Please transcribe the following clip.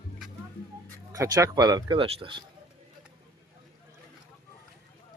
Kaçak var arkadaşlar.